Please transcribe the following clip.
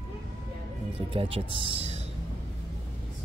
All the gadgets.